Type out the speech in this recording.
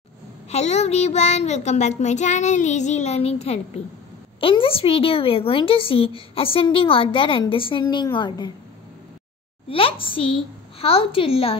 Hello everyone, welcome back to my channel Easy Learning Therapy. In this video we are going to see ascending order and descending order. Let's see how to learn.